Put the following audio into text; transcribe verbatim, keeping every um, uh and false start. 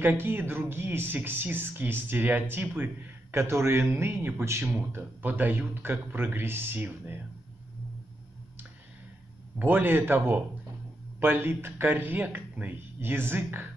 Никакие другие сексистские стереотипы, которые ныне почему-то подают как прогрессивные. Более того, политкорректный язык.